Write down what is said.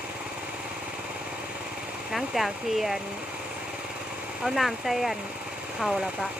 หลังจากที่เอาน้ำใส่อันข้าวแล้วก็